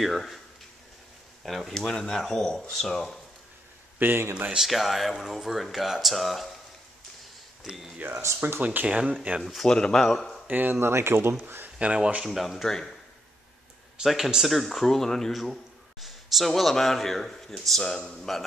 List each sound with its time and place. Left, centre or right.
0.0 s speech: centre
1.4 s speech: centre
1.8 s speech: centre
4.0 s speech: right
4.6 s speech: centre
8.0 s speech: right
8.8 s speech: right
9.7 s speech: left
10.4 s speech: right
10.7 s speech: right
11.4 s a sound: right
11.8 s speech: right
12.3 s speech: centre
14.0 s a man's voice: centre